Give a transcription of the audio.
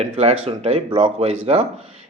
10 flats ఉంటాయి black వైజ్గా.